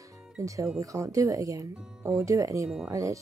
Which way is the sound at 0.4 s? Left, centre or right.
Right.